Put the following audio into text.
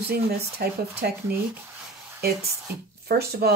Using this type of technique, it's, first of all,